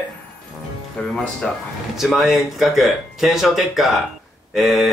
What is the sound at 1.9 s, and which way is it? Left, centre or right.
Speech, centre.